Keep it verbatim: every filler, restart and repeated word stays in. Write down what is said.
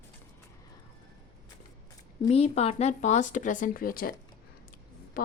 Me partner past, present, future.